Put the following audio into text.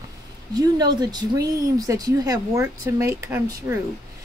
You know the dreams that you have worked to make come true.